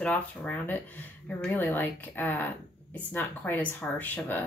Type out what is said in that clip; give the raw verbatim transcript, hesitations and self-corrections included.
It off to round it. I really like, uh, it's not quite as harsh of a